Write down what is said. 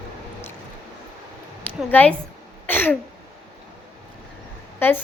Guys.